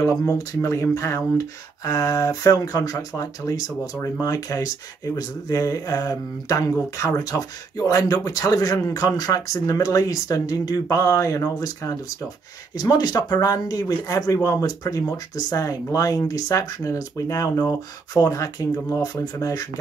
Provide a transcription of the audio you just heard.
Have multi-million pound film contracts like Tulisa was, or in my case, it was the dangled carrot of you'll end up with television contracts in the Middle East and in Dubai and all this kind of stuff. His modus operandi with everyone was pretty much the same: lying, deception, and as we now know, phone hacking, unlawful information.